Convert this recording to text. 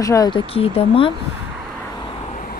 Обожаю такие дома.